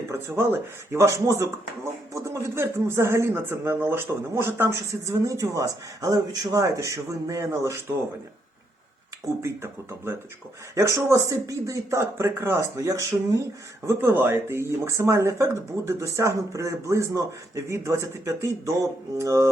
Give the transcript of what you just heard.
Працювали, і ваш мозок, ну, будемо відвертими, взагалі на це не налаштований. Може, там щось і дзвенить у вас, але ви відчуваєте, що ви не налаштовані. Купіть таку таблеточку. Якщо у вас все піде і так, прекрасно. Якщо ні, випиваєте її. Максимальний ефект буде досягнут приблизно від 25 до